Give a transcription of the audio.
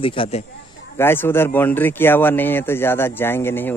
दिखाते हैं। गाइस उधर बाउंड्री किया हुआ नहीं है तो ज़्यादा जाएंगे नहीं।